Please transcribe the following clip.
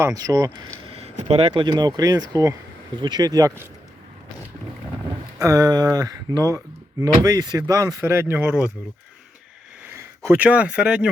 Що в перекладі на українську звучить як новий седан середнього розміру. Хоча середнього.